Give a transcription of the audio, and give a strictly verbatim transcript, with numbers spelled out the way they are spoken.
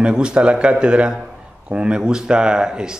Me gusta la cátedra, como me gusta.